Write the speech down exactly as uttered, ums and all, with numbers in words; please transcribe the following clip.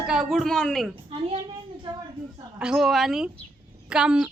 का good morning. हो, आणि काम.